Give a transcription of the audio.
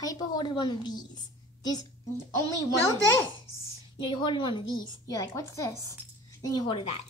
Piper hoarded one of these. This only one. No, this. No, you hoarded one of these. You're like, what's this? Then you hoarded that.